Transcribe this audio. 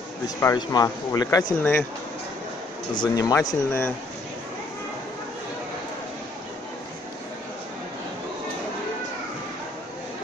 Весьма-весьма увлекательные, занимательные.